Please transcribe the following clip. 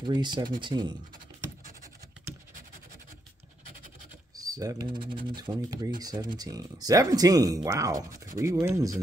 3, 17. 7, 23, 17. 17. Wow. 3 wins.